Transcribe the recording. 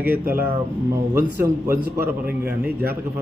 అలాగే తల వంశపరపరంగా కానీ జాతక.